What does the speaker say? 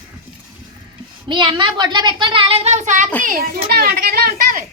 మీ అమ్మ బొడ్లో పెట్టుకొని రాలేదు బాబు సాకుని, చూడ వంటగదిలో ఉంటది.